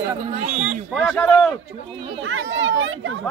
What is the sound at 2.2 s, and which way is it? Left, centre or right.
Speech, right.